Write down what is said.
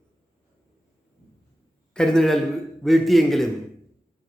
കരിനിഴൽ വീഴ്ത്തിയെങ്കിലും.